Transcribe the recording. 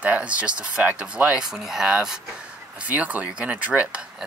That is just a fact of life when you have a vehicle. You're going to drip.